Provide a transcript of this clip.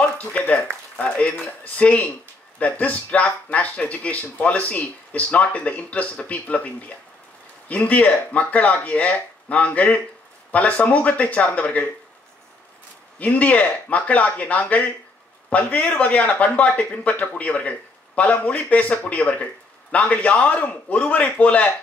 All together in saying that this draft national education policy is not in the interest of the people of India. இந்திய மக்களாகிய நாங்கள் பல சமூகத்தை சார்ந்தவர்கள். இந்திய மக்களாகிய நாங்கள் பல்வேறு வகையான பண்பாட்டை பின்பற்றக்கூடியவர்கள், பல மொழி பேசக்கூடியவர்கள். நாங்கள் யாரும் ஒருவரை போல.